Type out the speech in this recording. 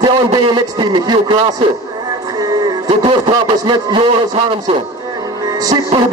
Talent BMX Team, Michiel Klaassen. De Doortrappers met Joris Harmsen. Super.